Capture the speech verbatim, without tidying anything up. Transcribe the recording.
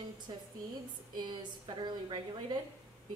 To feeds is federally regulated.